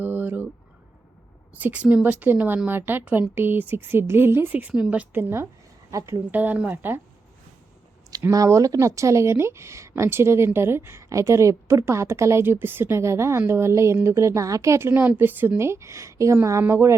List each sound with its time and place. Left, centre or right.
0.0 s a sound: right
1.5 s a woman's voice: centre
5.1 s speech: right
5.9 s a woman's voice: right
6.3 s a woman's voice: right
8.3 s speech: right